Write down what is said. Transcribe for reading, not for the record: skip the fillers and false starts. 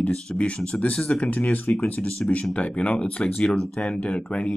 Distribution. So this is the continuous frequency distribution type, you know, it's like 0 to 10, 10 to 20,